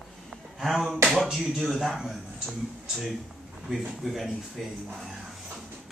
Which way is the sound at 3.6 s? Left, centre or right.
Centre.